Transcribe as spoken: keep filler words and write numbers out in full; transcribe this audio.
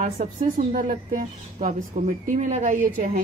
सबसे सुंदर लगते हैं। तो आप इसको मिट्टी में लगाइए, चाहे।